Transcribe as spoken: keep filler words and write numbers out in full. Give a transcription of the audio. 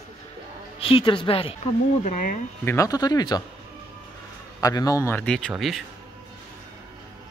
Hitro zberi. Pa modra je. Bi imel toto ribico? Ali bi imel ono rdečo, veš?